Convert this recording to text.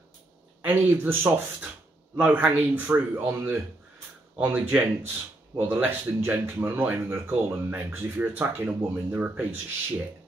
Any of the soft, low-hanging fruit on the gents, well, the less than gentlemen, I'm not even going to call them men, because if you're attacking a woman, they're a piece of shit.